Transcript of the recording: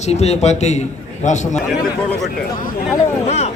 CPI party రాష్ట్ర.